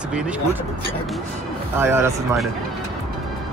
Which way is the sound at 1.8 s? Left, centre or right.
Centre.